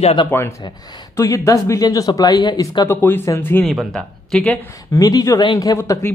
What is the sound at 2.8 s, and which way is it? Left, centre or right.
Speech, left.